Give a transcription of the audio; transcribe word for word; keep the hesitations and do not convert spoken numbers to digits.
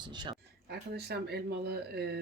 İnşallah. Arkadaşlarım elmalı e,